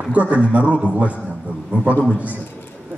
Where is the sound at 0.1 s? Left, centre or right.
Right.